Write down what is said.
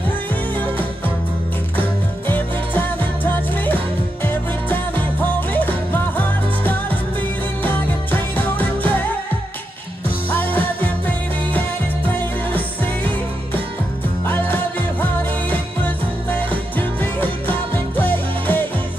Every time you touch me, every time you hold me, my heart starts beating like a train on a track. I love you, baby, and it's plain to see. I love you, honey, it was meant to be. You drive me crazy.